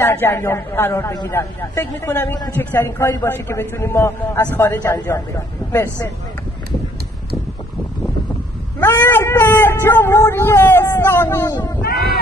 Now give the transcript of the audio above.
در جریان قرار بگیرن. فکر می‌کنم این کوچکترین کاری باشه که بتونیم ما از خارج انجام بدیم. مرسی. مرگ بر جمهوری اسلامی.